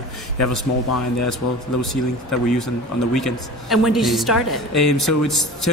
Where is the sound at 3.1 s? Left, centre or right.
Centre.